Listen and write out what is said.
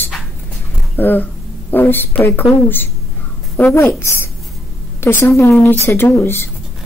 Oh, this is pretty cool. Oh wait, there's something you need to do.